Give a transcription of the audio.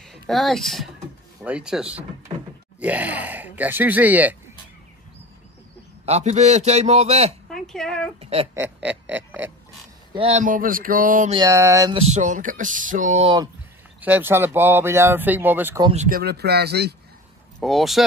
Right, latest. Yeah, guess who's here? Happy birthday, Mother. Thank you. Yeah, Mother's come, yeah, in the sun. Look at the sun. Same side of Barbie now, I think Mother's come, just give her a pressie. Awesome.